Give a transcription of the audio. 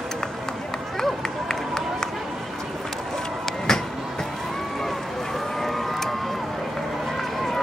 True.